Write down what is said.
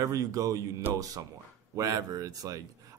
Wherever you go, you know someone. Wherever it's like.